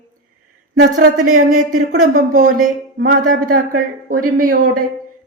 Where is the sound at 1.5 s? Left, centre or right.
Right.